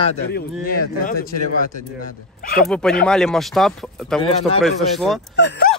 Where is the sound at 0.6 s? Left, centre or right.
Left.